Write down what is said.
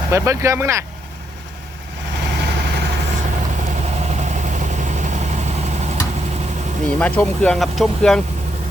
เปิดเบิ้งเครื่องมึงนะ นี่มาชมเครื่องครับชมเครื่อง